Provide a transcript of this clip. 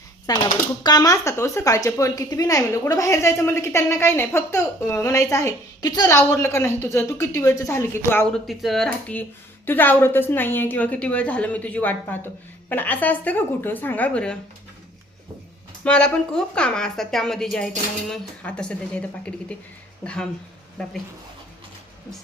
सांगा बरं, खूप कामं असतात हो सकाळचे पण. किती बी नाही म्हणलं, कुठं बाहेर जायचं म्हणलं की त्यांना काही नाही, फक्त म्हणायचं आहे की चल, आवरलं का नाही तुझं, तू किती वेळचं झालं की तू आवरतीचं राहती, तुझं आवरतच नाही आहे किंवा किती वेळ झालं मी तुझी वाट पाहतो. पण असं असतं का कुठं, सांगा बरं? मला पण खूप कामं असतात त्यामध्ये जे आहे ते. मग मग आता सध्या जे आहे ते पाकिट किती घाम, बापरे.